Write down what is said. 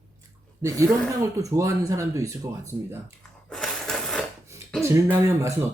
근데 이런 향을 또 좋아하는 사람도 있을 것 같습니다. 진라면 맛은.